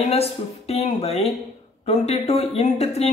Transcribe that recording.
Minus 15 by 22 into 3.